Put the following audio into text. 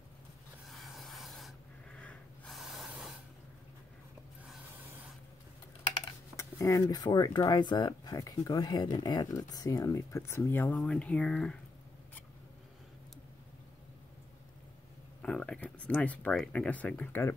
And before it dries up, I can go ahead and add, let's see, let me put some yellow in here. I like it. It's nice bright. I guess I got it.